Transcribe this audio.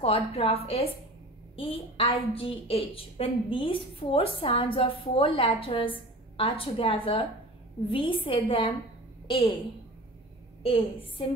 Chord graph is EIGH. When these four sounds or four letters are together, we say them A. A.